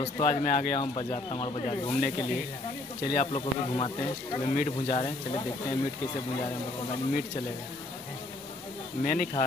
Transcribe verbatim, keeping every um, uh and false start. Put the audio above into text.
दोस्तों आज मैं आ गया हूँ बाज़ार, तमाड़ बाज़ार घूमने के लिए। चलिए आप लोगों को भी घुमाते हैं। वे मीट भुंजा रहे हैं, चलिए देखते हैं मीट कैसे भुंजा रहे हैं। हम लोग मीट चलेगा, मैं नहीं खा।